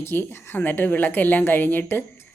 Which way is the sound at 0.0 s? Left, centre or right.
Left.